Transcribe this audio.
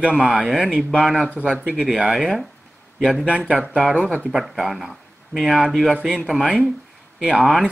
ගමාය නිබ්බානස්ස සච්ච කිරියාය යදිදං චත්තාරෝ සතිපට්ඨානා. මේ ආදි වශයෙන් තමයි ඒ.